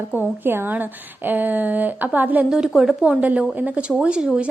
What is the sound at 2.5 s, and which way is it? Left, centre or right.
A woman's voice, centre.